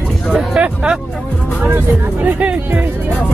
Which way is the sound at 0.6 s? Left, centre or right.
Centre.